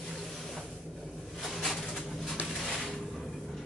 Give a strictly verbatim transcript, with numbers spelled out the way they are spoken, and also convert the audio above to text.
(no speech)